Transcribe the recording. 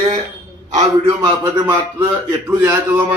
આ વિડીયો મારફતે માત્ર એટલું જ યાદ કરવા.